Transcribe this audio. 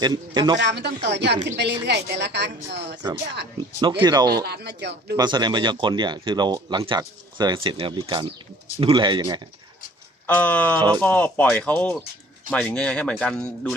เอ็นนก ธรรมดามันต้องต่อยอดขึ้นไปเรื่อยๆ แต่ละครั้งเออสุดยอด นกที่เรา ดี๋ยวจะพาหลานมาเจาะดู มาแสดงมายากลเนี่ยคือเราหลังจากแสดงเสร็จเนี่ยมีการดูแลยังไง เออแล้วก็ปล่อยเขาหมายถึงยังไงให้เหมือนกันดู